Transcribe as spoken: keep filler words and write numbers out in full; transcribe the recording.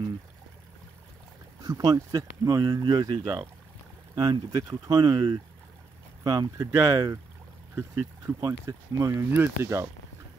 two point six million years ago, and the Quaternary from today to two point six million years ago.